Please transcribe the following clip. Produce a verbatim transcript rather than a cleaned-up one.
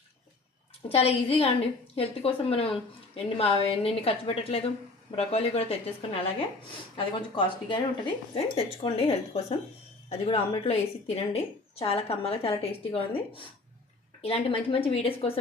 చాలా ఈజీగా అండి. హెల్త్ కోసం మనం ఎన్ని మా ఎన్ని ఎన్ని ఖర్చు పెట్టట్లేదు. బ్రకోలీ కూడా తెచ్చేసుకుని, అలాగే అది కొంచెం కాస్ట్లీగానే ఉంటుంది, కానీ తెచ్చుకోండి హెల్త్ కోసం. అది కూడా ఆమ్లెట్లో వేసి తినండి, చాలా కమ్మగా చాలా టేస్టీగా ఉంది. ఇలాంటి మంచి మంచి వీడియోస్ కోసం.